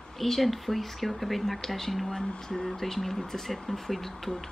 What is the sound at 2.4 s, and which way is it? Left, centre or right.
Speech, centre.